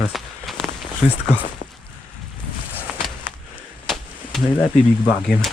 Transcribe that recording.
Wszystko. Najlepiej big bagiem.